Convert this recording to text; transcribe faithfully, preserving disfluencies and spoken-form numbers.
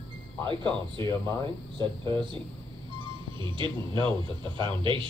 I can't see a mine, said Percy. He didn't know that the foundation.